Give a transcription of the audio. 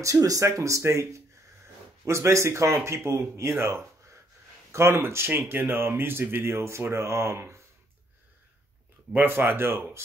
Two, the second mistake was basically calling people, you know, calling them a chink in the music video for the Butterfly Doors.